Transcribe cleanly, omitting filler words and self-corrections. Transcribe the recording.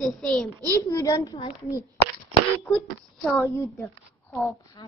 The same. If you don't trust me, we could show you the whole.